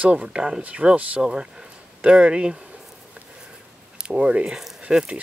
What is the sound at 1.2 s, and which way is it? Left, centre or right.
Speech, centre.